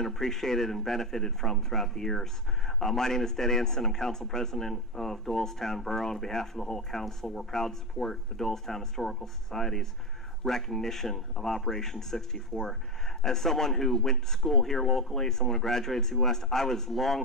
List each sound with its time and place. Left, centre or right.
0.0 s speech: centre